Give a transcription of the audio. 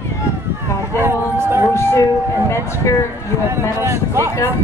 Caudill, Wusu, and Metzger, you have medals to pick up.